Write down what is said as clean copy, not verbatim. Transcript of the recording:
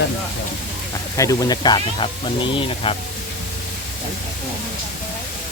ให้ดูบรรยากาศนะครับ วันนี้นะครับ